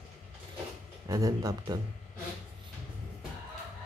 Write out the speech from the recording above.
And then tap done.